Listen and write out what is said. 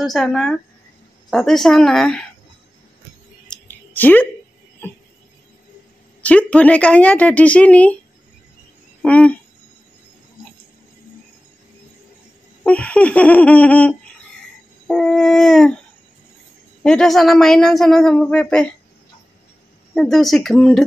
Sana, satu sana. Jut, Jut, bonekanya ada di sini. Ya udah sana mainan sana sama Pepe. Itu si gendut.